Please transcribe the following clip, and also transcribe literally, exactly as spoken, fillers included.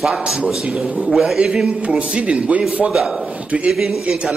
Fact, we are even proceeding, going further to even international.